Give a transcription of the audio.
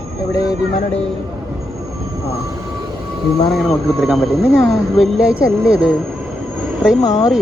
എവിടെ വിമാനം? എവിടെ? ആ വിമാനം അങ്ങനെ നോക്കി കുത്തിരിക്കാൻ പറ്റും. ഇന്ന് ഞാൻ വെള്ളിയാഴ്ച അല്ലേ ഇത്? ട്രെയിൻ മാറി.